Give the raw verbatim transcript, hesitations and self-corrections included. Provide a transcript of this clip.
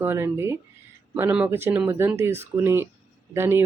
మనం ఒక చిన్న ముద్దను తీసుకుని దాన్ని.